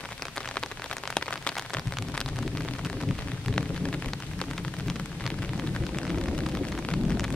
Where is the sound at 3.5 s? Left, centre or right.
Centre.